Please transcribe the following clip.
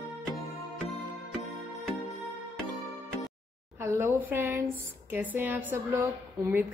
Hello friends, कैसे हैं आप सब लोग? उम्मीद।